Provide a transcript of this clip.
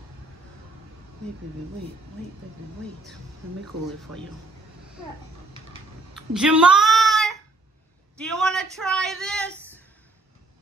Wait, baby, wait, wait, baby, wait. Let me cool it for you. Jamar, do you want to try this?